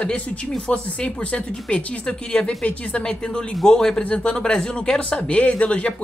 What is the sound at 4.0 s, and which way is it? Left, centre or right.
Speech, left.